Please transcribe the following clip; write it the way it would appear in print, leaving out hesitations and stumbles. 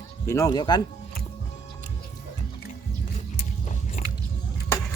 พี่น้องเดียวกัน